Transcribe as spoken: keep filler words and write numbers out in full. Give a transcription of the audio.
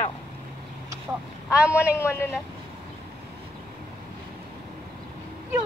I'm winning one to nothing.